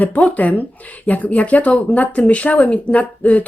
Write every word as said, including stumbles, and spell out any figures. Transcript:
Potem, jak, jak ja to nad tym myślałem, i nad,